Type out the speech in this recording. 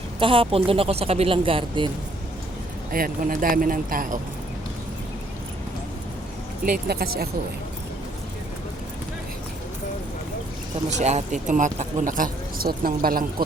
Kahapon doon ako sa kabilang garden. Ayan, kung nadami ng tao. Late na kasi ako eh. Ito mo si ate, tumatakbo, nakasuot ng balangkot.